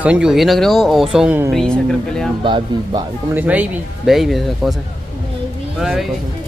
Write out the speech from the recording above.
Son lluvinas, creo, o son Brisa, creo que le llaman. Baby, baby. ¿Cómo le dicen? Baby. Baby, esa cosa. Baby. Hola, baby.